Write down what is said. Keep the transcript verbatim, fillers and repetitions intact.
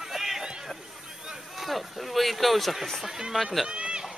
Look, everywhere you go, he's like a fucking magnet.